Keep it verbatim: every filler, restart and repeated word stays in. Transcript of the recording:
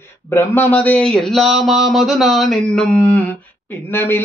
பிரம்மமதே எல்லாமாமது நான் என்னும் பின்னமில்.